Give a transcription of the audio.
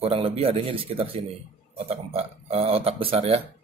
Kurang lebih adanya di sekitar sini, otak besar ya.